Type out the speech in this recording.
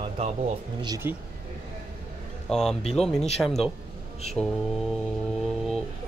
Double of Mini GT. Below Minichamp though, so.